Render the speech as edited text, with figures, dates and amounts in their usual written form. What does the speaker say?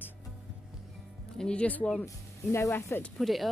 And you just want no effort to put it up.